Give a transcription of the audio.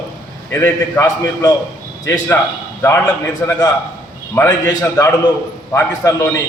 ఏదైతే కాశ్మీర్లో చేసిన దాడులకు నిరసనగా మనం చేసిన దాడులు పాకిస్తాన్లోని.